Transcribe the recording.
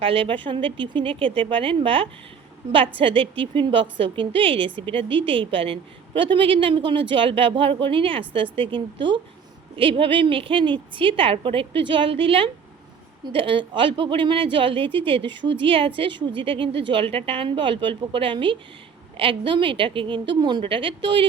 সকালে বা সন্ধ্যে টিফিনে খেতে পারেন বা বাচ্চাদের টিফিন বক্সেও কিন্তু এই রেসিপিটা দিতেই পারেন। প্রথমে কিন্তু আমি কোনো জল ব্যবহার করিনি, আস্তে আস্তে কিন্তু এইভাবেই মেখে নিচ্ছি। তারপরে একটু জল দিলাম, অল্প পরিমাণে জল দিয়েছি, যেহেতু সুজি আছে, সুজিটা কিন্তু জলটা টানবে। অল্প অল্প করে আমি একদম এটাকে কিন্তু মণ্ডটাকে তৈরি।